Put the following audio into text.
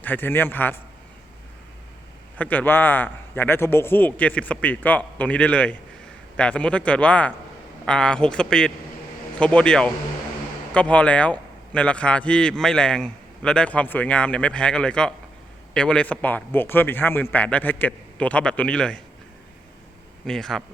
Titanium Plus ถ้าเกิดว่าอยากได้เทอร์โบคู่เกียร์10 speed ก็ตรงนี้ได้เลย แต่สมมุติถ้าเกิดว่า6 speed เทอร์โบเดี่ยว ก็พอแล้วในราคาที่ไม่แรงและได้ความสวยงามเนี่ยไม่แพ้กันเลยก็ Everest Sport บวกเพิ่มอีก 58,000ได้แพ็กเกจตัวท็อปแบบตัวนี้เลย นี่ครับ